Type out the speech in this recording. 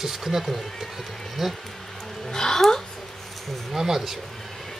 少なくなるって書いてあるんだよね。はあ？うん、まあまあでしょ。